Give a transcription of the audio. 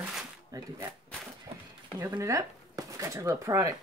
I do that. You open it up, got your little product.